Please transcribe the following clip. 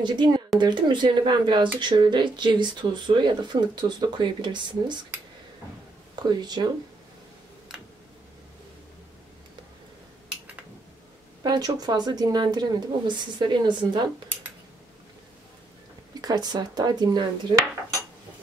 Önce dinlendirdim. Üzerine ben birazcık şöyle ceviz tozu ya da fındık tozu da koyabilirsiniz. Koyacağım. Ben çok fazla dinlendiremedim ama sizler en azından birkaç saat daha dinlendirin.